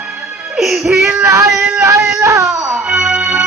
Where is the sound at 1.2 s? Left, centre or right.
Right.